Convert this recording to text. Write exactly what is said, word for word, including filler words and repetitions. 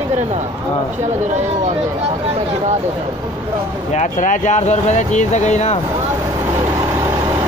करना। हाँ। यार त्रै चार सौ रुपये की चीज़ तो गई ना।